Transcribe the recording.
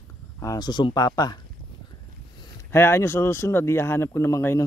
Susumpa pa. Hayaan nyo sa susunod, ihahanap ko naman kayo ng